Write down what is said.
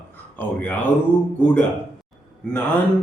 ಅವ್ರು ಯಾರೂ ಕೂಡ ನಾನ್.